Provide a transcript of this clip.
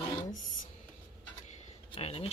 All right, let me.